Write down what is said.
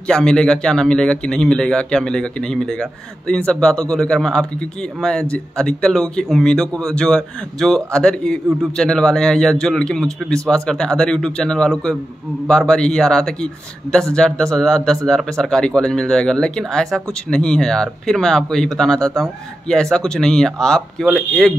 क्या मिलेगा क्या ना मिलेगा, कि नहीं मिलेगा, क्या मिलेगा कि नहीं मिलेगा। तो इन सब बातों को लेकर मैं आपकी, क्योंकि मैं अधिकतर लोगों की उम्मीदों को जो other YouTube channel वाले हैं या जो लड़के मुझ पर विश्वास करते हैं, other YouTube channel वालों को बार बार यही आ रहा था कि 10,000 10,000 10,000 पे सरकारी कॉलेज मिल जाएगा, लेकिन ऐसा कुछ नहीं है यार। फिर मैं आपको यही बताना चाहता हूँ कि ऐसा कुछ नहीं है। आप केवल एक